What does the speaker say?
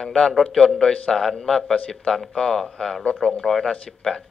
ทางด้านรถยนต์โดยสารมากกว่า 10 ตันก็ลดลงร้อยละ